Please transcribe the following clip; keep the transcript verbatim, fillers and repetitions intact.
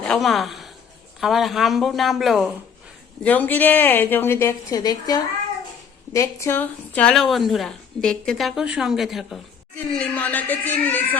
ওমা, আবার হাম্বু নামলো। জঙ্গি রে, জঙ্গি দেখছে, দেখছো দেখছো। চলো বন্ধুরা, দেখতে থাকো, সঙ্গে থাকো। চিনলি মনাকে চিনলি।